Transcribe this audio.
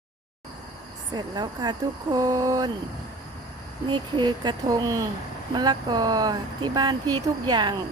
เสร็จแล้วค่ะทุกคน นี่คือกระทงมะละกอที่บ้านพี่ทุกอย่าง